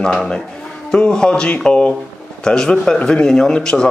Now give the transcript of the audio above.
Tu chodzi o też wymieniony przez